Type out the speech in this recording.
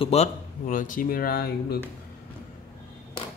Octopus hoặc là Chimera thì cũng được.